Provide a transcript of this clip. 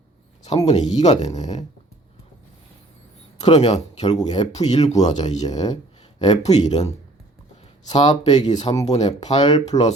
3분의 2가 되네. 그러면 결국 F1 구하자. 이제 F1은 4 빼기 3분의 8 플러스.